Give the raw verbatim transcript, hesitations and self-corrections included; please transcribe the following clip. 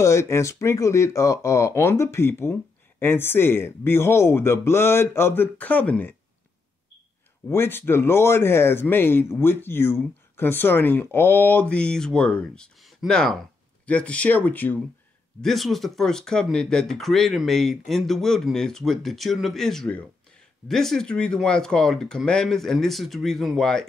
And sprinkled it uh, uh, on the people and said, Behold, the blood of the covenant, which the Lord has made with you concerning all these words. Now, just to share with you, this was the first covenant that the Creator made in the wilderness with the children of Israel. This is the reason why it's called the commandments, and this is the reason why